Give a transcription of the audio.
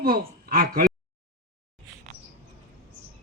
આ.